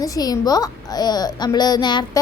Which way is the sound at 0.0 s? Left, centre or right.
Centre.